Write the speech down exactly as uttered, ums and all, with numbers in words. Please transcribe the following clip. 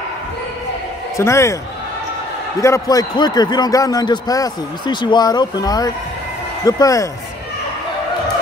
Tanea, you gotta play quicker. If you don't got nothing, just pass it. You see she wide open, all right? Good pass.